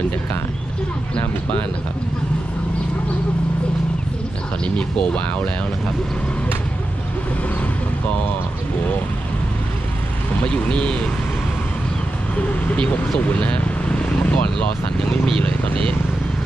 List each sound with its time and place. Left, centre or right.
4.7 s speech: left
10.4 s speech: left
13.4 s vehicle: left